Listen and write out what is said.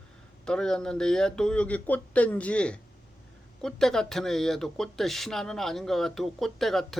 떨어졌는데 얘도 여기 꽃대인지 꽃대 같은 애, 얘도 꽃대 신화는 아닌 것 같고 꽃대 같은.